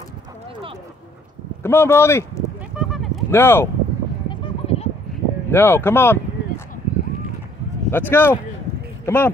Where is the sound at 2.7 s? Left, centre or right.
Centre.